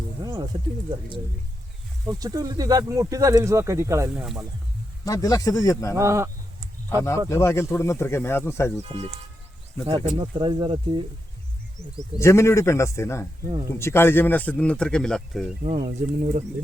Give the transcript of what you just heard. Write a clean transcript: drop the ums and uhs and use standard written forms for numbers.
हा, सेटिंगच झाली. अहो, चिटकली ती गाठ मोठी झालेली सुद्धा कधी कळायला नाही आम्हाला. नाही, ते लक्षातच येत नाही ना. हा, हा. आणि आपल्या बागेला थोडं नत्र कमी आहे, अजून साईज उचलली. नत्र कमी. आता नत्राई जरा ती जमिनीवर डिपेंड असते ना. तुमची काळी जमीन असली तर नत्र कमी लागतं. हा, जमिनीवर असते.